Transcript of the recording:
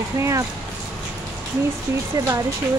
देख रहे हैं आप, इतनी स्पीड से बारिश हो।